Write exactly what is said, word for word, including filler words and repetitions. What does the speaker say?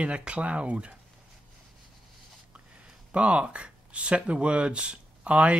In a cloud. Bach set the words I.